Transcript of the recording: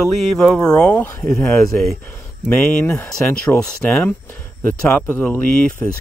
The leaf overall, it has a main central stem. The top of the leaf is